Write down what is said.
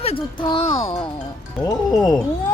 좋다. 오.